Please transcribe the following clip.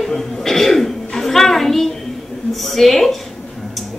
Après, on a mis du sucre.